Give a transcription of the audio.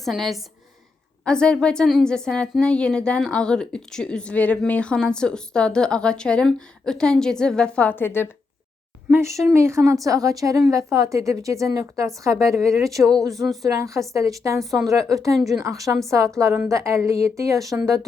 Azərbaycan incəsənətinə yenidən ağır itki üz verib. Meyxanaçı ustadı Ağakərim ötən gecə vəfat edib. Məşhur meyxanaçı Ağakərim vəfat edib. Gecə.az xəbər verir ki, o uzun sürən xəstəlikdən sonra ötən gün axşam saatlarında 57 yaşında.